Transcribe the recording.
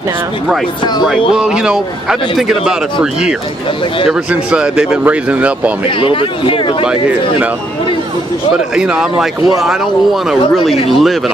Now. Right, right. Well, you know, I've been thinking about it for years. Ever since they've been raising it up on me, a little bit by here, you know. But, you know, I'm like, well, I don't want to really live in